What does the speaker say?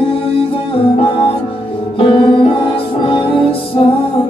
The one who was ransomed.